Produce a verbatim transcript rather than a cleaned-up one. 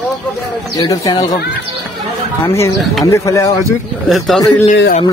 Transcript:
YouTube च्यानलको हामी हामीले खोले हजुर। तर यिनले हाम्रो।